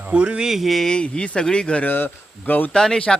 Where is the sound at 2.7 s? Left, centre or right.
Centre.